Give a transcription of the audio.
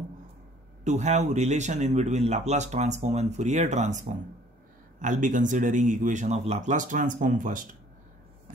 To have relation in between Laplace transform and Fourier transform, I'll be considering equation of Laplace transform first.